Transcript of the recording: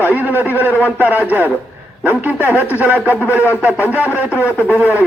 5 ನದಿಗಳಿರುವಂತ ರಾಜ್ಯ ಅದು. ನಮ್ಗಿಂತ ಹೆಚ್ಚು ಜನ ಕಬ್ಬು ಬೆಳೆಯುವಂತ ಪಂಜಾಬ್ ರೈತರು ಇವತ್ತು ಬೀದಿ ಒಳಗೆ.